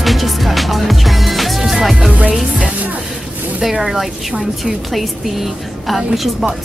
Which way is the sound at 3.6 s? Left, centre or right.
Centre.